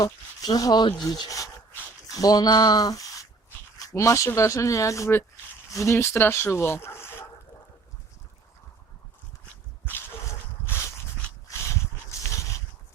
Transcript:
Przechodzić, bo ma się wrażenie, jakby w nim straszyło.